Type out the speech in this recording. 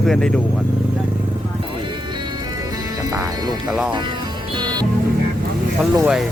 พื่อนๆได้ดูก่อน นี่ กระต่ายลูกกระรอก เขารวย